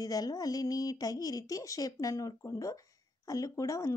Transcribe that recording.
ಅಲ್ವ, ಅಲ್ಲಿ ನೀಟಾಗಿ ಈ ರೀತಿ ಶೇಪ್ನ ನೋಡಿಕೊಂಡು ಅಲ್ಲೂ ಕೂಡ ಒಂದು.